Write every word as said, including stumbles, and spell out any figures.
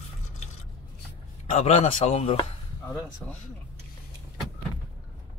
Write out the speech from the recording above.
Обратно салон дро. Обратно салон.